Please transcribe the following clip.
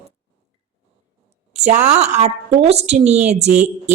চা আর টোস্ট নিয়ে যে।